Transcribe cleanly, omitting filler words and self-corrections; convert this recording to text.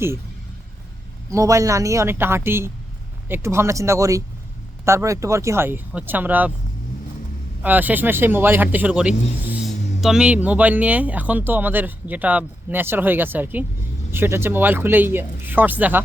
কি মোবাইল না নিয়ে অনেকটা হাঁটি, একটু ভাবনা চিন্তা করি। তারপর একটু পর কী হয় হচ্ছে আমরা শেষমেশ সেই মোবাইল ঘাঁটতে শুরু করি। তো আমি মোবাইল নিয়ে এখন তো আমাদের যেটা নেচার হয়ে গেছে আর কি, সেটা হচ্ছে মোবাইল খুলেই শর্টস দেখা।